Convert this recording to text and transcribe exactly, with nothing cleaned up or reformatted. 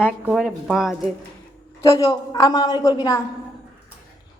একেবারে বাজে। চো আর মারামারি করবি না।